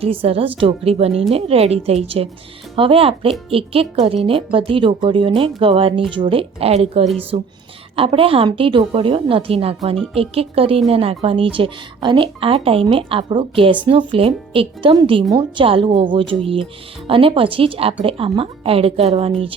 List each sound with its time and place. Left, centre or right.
0.0 s speech: right